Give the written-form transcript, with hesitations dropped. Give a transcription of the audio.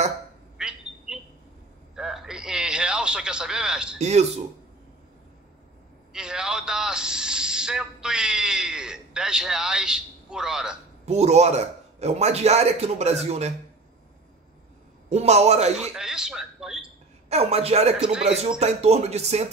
25, em real, só quer saber, mestre? Isso. Em real dá R$ 110 por hora. Por hora. É uma diária aqui no Brasil, né? Uma hora aí. É isso, é? É, uma diária aqui no Brasil está em torno de